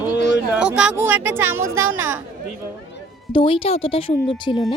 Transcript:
ও কাকু, একটা চামচ দাও না। দইটা অতটা সুন্দর ছিল না।